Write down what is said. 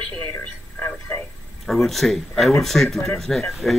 I would say. I would say って言ってますね。